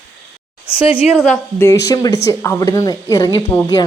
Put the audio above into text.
സജീറ ദേഷ്യം പിടിച്ച് അവിടെ നിന്ന് ഇറങ്ങിപ്പോവുകയാണ്.